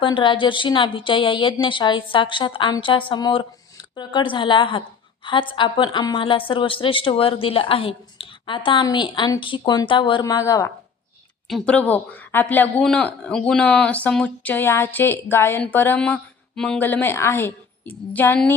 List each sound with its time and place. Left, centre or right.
0.0 s a woman's voice: centre